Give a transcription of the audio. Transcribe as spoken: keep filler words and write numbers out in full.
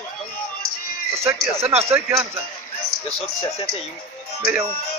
Você, você nasceu em que ano, Zé? Eu sou de sessenta e um. sessenta e um.